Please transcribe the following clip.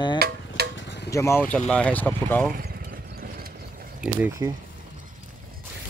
जमाव चल रहा है इसका फुटाव, ये देखिए।